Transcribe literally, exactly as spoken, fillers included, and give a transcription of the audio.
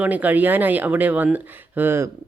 കഴിയാനായി അവിടെ വന്ന്.